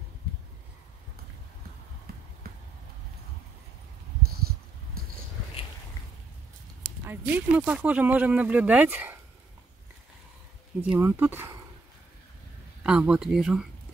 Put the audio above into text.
А здесь мы, похоже, можем наблюдать. Где он тут? А, вот вижу.